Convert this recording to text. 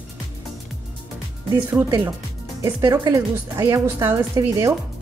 Disfrútenlo. Espero que les haya gustado este video.